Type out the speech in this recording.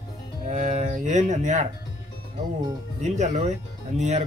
Yen anhiar. Awu, din ca looi, anhiar.